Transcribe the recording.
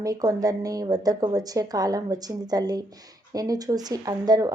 కొందరిని వద్దకు వచ్చే కాలం వచ్చింది తల్లి. నిన్ను చూసి అందరూ.